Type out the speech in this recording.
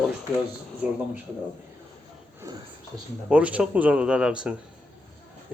Oruç biraz zorlamış Ali abi. Sesimden. Oruç çok mu zorladı Ali abi seni?